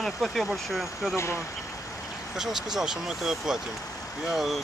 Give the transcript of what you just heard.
Спасибо большое. Всего доброго. Я же вам сказал, что мы это оплатим. Я